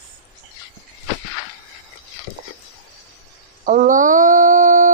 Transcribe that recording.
Allah.